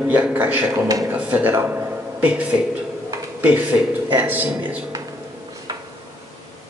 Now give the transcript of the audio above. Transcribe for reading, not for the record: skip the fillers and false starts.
E a Caixa Econômica Federal. Perfeito, perfeito, é assim mesmo.